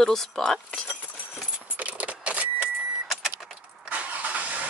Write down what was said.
Little spot.